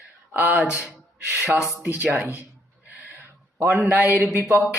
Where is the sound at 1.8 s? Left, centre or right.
Right.